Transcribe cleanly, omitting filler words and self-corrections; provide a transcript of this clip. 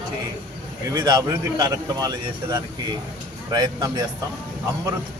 వివిధ అభివృద్ధి కార్యక్రమాలు చేసేదానికి ప్రయత్నం చేస్తాం. అమృత్.